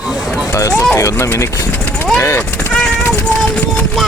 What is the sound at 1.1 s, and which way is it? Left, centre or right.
Speech, left.